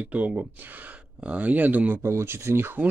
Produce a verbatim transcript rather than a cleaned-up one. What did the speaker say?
Итогу. Я думаю, получится не хуже.